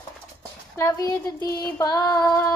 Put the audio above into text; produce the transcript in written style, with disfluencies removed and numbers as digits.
Love you, Daddy. Bye!